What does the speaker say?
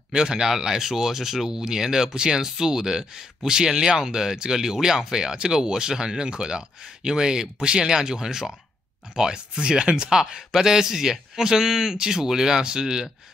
没有厂家来说，就是5年的不限速的、不限量的这个流量费啊，这个我是很认可的，因为不限量就很爽。不好意思，自己的很差，不要在意细节。终身基础流量是。